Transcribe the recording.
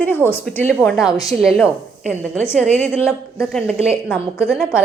ഹോസ്പിറ്റലിൽ പോകേണ്ട ആവശ്യമില്ലല്ലോ. എന്തെങ്കിലും ചെറിയ രീതിയിലുള്ള ഇതൊക്കെ ഉണ്ടെങ്കിൽ നമുക്ക് തന്നെ പല.